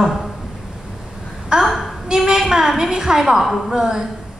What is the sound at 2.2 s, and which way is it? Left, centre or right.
A woman's voice, centre.